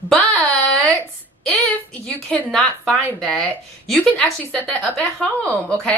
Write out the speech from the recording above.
But if you cannot find that, you can actually set that up at home, okay?